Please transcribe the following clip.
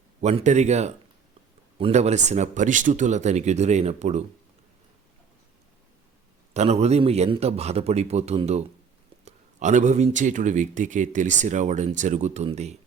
ఒంటరిగా ఉండవలసిన పరిస్థితులు అతనికి ఎదురైనప్పుడు తన హృదయం ఎంత బాధపడిపోతుందో అనుభవించేటువంటి వ్యక్తికే తెలిసి రావడం జరుగుతుంది.